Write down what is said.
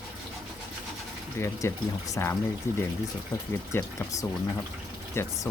เดือน 7 ปี 63 เลขที่เด่นที่สุดก็คือ 7 กับ 0 นะครับ 7